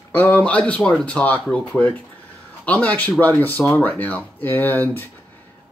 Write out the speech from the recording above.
I just wanted to talk real quick. I'm actually writing a song right now, and